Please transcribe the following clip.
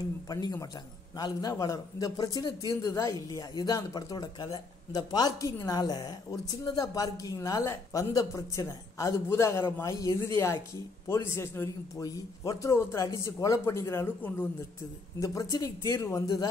பண்ணிக்க மாட்டாங்க, நாளுக்கு தான் வளரும். இந்த பிரச்சனை தீர்ந்துதா இல்லையா, இதுதான் அந்த படத்தோட கதை. இந்த பார்க்கிங்னால, ஒரு சின்னதாக பார்க்கிங்னால வந்த பிரச்சனை அது பூதாகரமாகி எதிரியாக்கி போலீஸ் ஸ்டேஷன் வரைக்கும் போய் ஒருத்தர் ஒருத்தர் அடித்து கொலை பண்ணிக்கிற அளவுக்கு கொண்டு வந்து நிறுத்துது. இந்த பிரச்சனைக்கு தீர்வு வந்ததா?